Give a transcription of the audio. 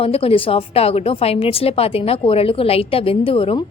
வந்து கொஞ்சம் சாஃப்டாக ஆகட்டும். 5 மினிட்ஸ்லேயே பார்த்தீங்கன்னா ஓரளவுக்கு லைட்டாக வெந்து வரும்.